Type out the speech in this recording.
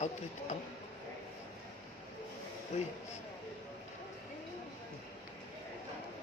Outreach ang. Uy.